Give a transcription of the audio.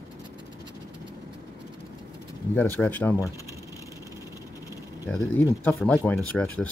You got to scratch down more. Yeah, even tough for my coin to scratch this.